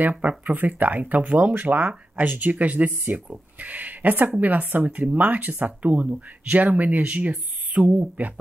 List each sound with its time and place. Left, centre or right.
0.2 s speech: right